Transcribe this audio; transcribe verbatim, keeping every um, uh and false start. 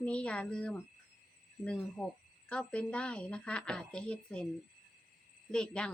นี้อย่าลืม หนึ่งหกก็เป็นได้นะคะ อาจจะเฮ็ดเส้น เลขดัง